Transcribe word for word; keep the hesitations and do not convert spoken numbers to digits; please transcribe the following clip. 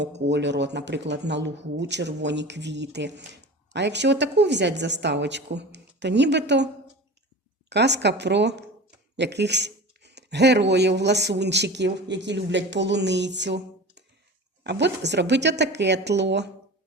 Кольору, от, наприклад, на лугу червоні квіти. А якщо отаку взяти заставочку, то нібито казка про якихось героїв, ласунчиків, які люблять полуницю. Або зробити отаке тло.